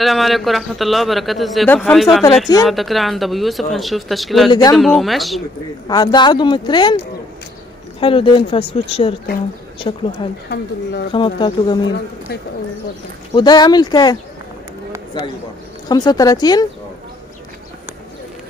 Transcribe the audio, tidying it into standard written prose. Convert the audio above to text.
السلام عليكم ورحمة الله وبركاته. ازيكم ده حبايبي؟ عاملين إيه؟ ب35؟ النهارده كده عند أبو يوسف هنشوف تشكيلة جديدة من واللي جنبه؟ القماش. ده عرضه مترين. حلو ده، ينفع سويت شيرت اهو، شكله حلو. الحمد لله. الخامة بتاعته جميلة. خايفة قوي. وده يعمل كام؟ زيه برضه. 35.